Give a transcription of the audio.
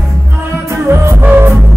On the road.